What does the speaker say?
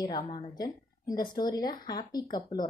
ராமானுஜன். இந்த ஸ்டோரியில் happy couple.